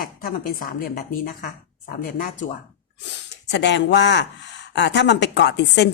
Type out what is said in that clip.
ถ้ามันเป็นสามเหลี่ยมแบบนี้นะคะ สามเหลี่ยมหน้าจั่ว แสดงว่าถ้ามันไปเกาะติดเส้น